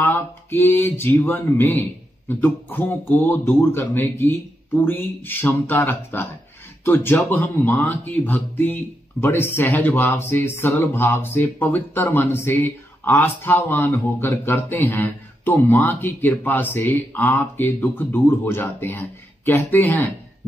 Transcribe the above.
आपके जीवन में दुखों को दूर करने की पूरी क्षमता रखता है। तो जब हम मां की भक्ति बड़े सहज भाव से, सरल भाव से, पवित्र मन से, आस्थावान होकर करते हैं तो मां की कृपा से आपके दुख दूर हो जाते हैं। कहते हैं।